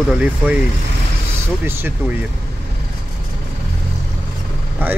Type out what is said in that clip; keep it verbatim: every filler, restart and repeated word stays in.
Tudo ali foi substituído. Aí